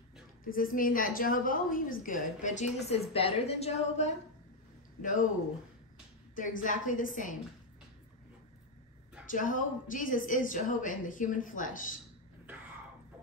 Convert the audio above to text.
Does this mean that Jehovah, oh, he was good, but Jesus is better than Jehovah? No, they're exactly the same. Jesus is Jehovah in the human flesh.